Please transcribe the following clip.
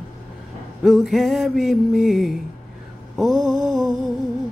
Will carry me. Oh.